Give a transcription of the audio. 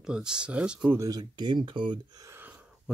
It says, oh, there's a game code.